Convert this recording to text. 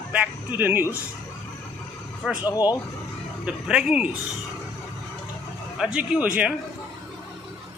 Back to the news. First of all, the breaking news. Aji ki hoise?